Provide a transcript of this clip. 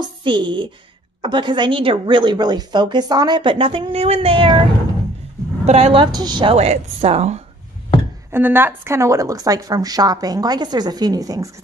See, because I need to really, really focus on it, but nothing new in there. But I love to show it, so. And then that's kind of what it looks like from shopping. Well, I guess there's a few new things because